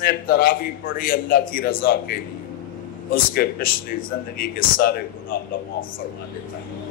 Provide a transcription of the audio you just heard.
ने तरावी पढ़ी अल्लाह की रजा के लिए, उसके पिछली जिंदगी के सारे गुनाह अल्लाह माफ फरमा देता है।